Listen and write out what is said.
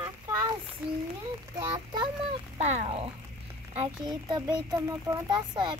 Uma casinha, tem até uma pau. Aqui também tem uma plantação, é.